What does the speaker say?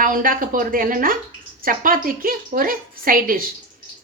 நான் உண்டாக்க போகிறது என்னென்னா சப்பாத்திக்கு ஒரு சைட் டிஷ்.